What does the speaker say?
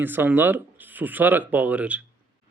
İnsanlar susarak bağırır.